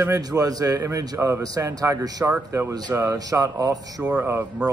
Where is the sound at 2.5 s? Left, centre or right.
Right.